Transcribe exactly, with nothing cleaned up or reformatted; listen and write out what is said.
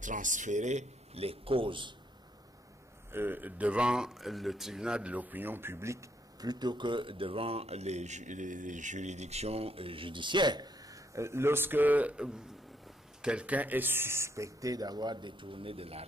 Transférer les causes euh, devant le tribunal de l'opinion publique plutôt que devant les, les juridictions judiciaires. Euh, lorsque quelqu'un est suspecté d'avoir détourné de l'argent,